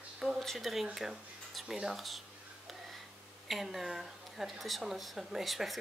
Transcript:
Borreltje drinken, 's middags. En ja, dat is dan het meest spectaculaire.